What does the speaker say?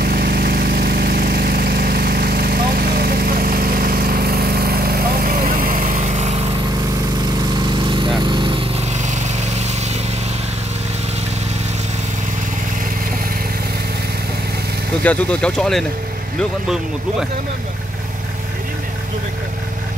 Tôi kéo, chúng tôi kéo chõ lên này, nước vẫn bơm một lúc này.